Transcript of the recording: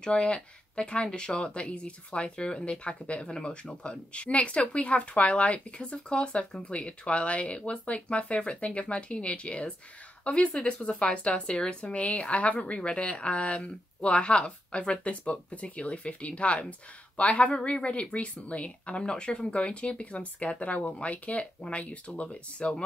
Enjoy it. They're kind of short, they're easy to fly through, and they pack a bit of an emotional punch. Next up we have Twilight, because of course I've completed Twilight. It was like my favourite thing of my teenage years. Obviously this was a 5-star series for me. I haven't reread it. Well, I have. I've read this book particularly 15 times, but I haven't reread it recently, and I'm not sure if I'm going to because I'm scared that I won't like it when I used to love it so much.